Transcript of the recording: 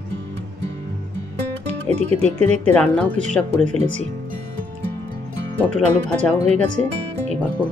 এদিকে দেখতে দেখতে রান্নাও কিছুটা করে ফেলেছি। পটল আলু ভাজাও হয়ে গেছে। এবার করব।